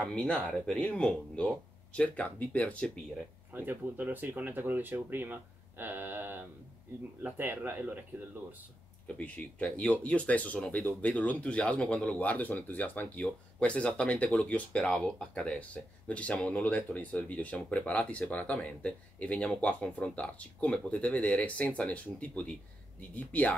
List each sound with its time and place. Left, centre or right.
0.0 s speech: centre
3.5 s speech: right
9.0 s speech: centre